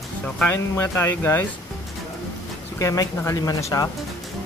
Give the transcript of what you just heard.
So, kain muna tayo, guys. Si Kuya Mike nakalima na siya.